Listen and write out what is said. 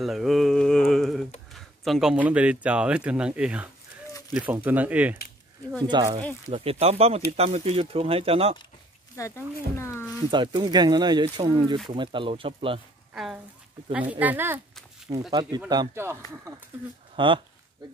Lawm, txoj nkauj muaj lub npe li cas tus neeg ej, Lis Foom tus neeg ej. Ntxawm, Ntxawm qis tau pab mus tiv tam nws tus YouTube hais cas no. Ntxawm Tub Nkeeg no na, yog ib tshooj YouTube mas tas laus tshaj plaws. Tus neeg ej, pab tiv tam. Ha.